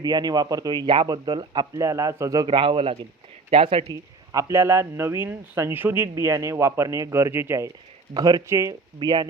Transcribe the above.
बियाणे वापरतो आहे याबद्दल आपल्याला सजग राहावं लागेल. त्यासाठी आपल्याला नवीन संशोधित बियाणे वापरणे गरजेचे आहे. घरचे बियाणे.